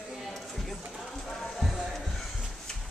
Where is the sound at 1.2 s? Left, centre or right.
Centre.